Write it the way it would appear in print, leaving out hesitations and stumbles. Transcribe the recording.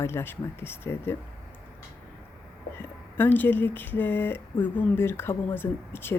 Paylaşmak istedim. Öncelikle uygun bir kabımızın içerisine